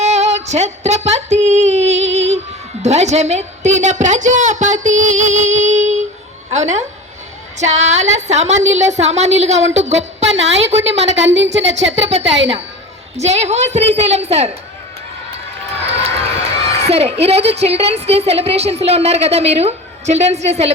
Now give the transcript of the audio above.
ఛత్రపతి ధ్వజమెత్తిన ప్రజాపతి. అవునా? చాలా సామాన్యుల్లో సామాన్యులుగా ఉంటూ గొప్ప నాయకుడిని మనకు అందించిన ఛత్రపతి ఆయన. జై హో శ్రీశైలం సార్. సరే, ఈరోజు children's day celebrations లో ఉన్నారు కదా మీరు. Children's day.